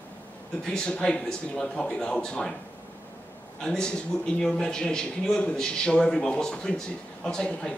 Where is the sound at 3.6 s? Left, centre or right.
Centre.